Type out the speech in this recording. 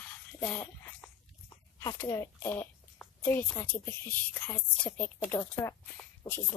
That have to go at 3:30 because she has to pick the daughter up and she's